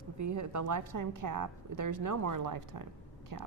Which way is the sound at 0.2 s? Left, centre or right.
Right.